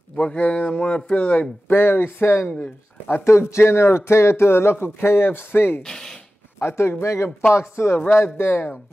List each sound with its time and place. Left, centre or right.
0.2 s speech: left
1.7 s speech: left
2.4 s speech: left
3.3 s speech: left
5.8 s speech: centre
6.6 s speech: left